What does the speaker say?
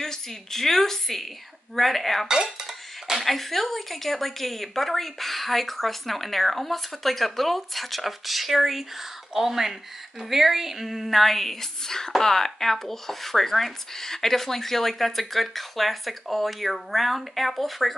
Juicy, juicy red apple. And I feel like I get like a buttery pie crust note in there, almost with like a little touch of cherry almond. Very nice apple fragrance. I definitely feel like that's a good classic all year round apple fragrance.